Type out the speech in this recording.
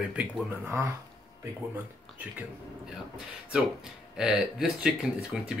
Big woman, huh? Big woman chicken. Yeah. So this chicken is going to be